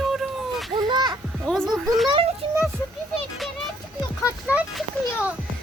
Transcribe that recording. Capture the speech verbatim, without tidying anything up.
Bunlar, bu, bunların içinden sürpriz ejderha çıkıyor. Kartlar çıkıyor.